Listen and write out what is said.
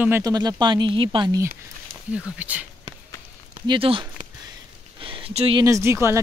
में तो मतलब पानी ही पानी है। देखो पीछे, ये तो जो ये नज़दीक वाला।